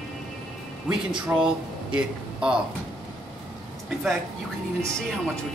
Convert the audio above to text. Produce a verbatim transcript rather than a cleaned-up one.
We control it all. In fact, you can even see how much we